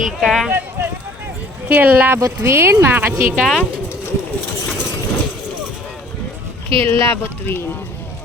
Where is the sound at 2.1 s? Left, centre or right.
Right.